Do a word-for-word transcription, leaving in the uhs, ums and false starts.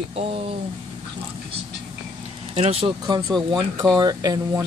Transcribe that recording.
All. And also comes with one card and one.